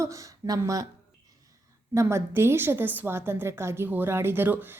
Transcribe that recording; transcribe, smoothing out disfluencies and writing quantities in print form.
ನಮ್ಮ ದೇಶದ ಸ್ವಾತಂತ್ರ್ಯಕ್ಕಾಗಿ ಹೋರಾಡಿದರು.